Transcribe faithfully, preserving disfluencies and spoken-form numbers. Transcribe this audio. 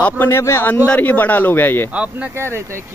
अपने में अंदर ही बड़ा लोग है ये। अपना क्या रहता है कि।